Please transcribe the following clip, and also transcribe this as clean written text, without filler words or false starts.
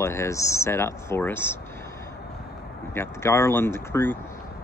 Has set up for us. We've got the garland, the crew.